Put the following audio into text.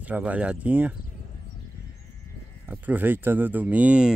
Trabalhadinha. Aproveitando o domingo.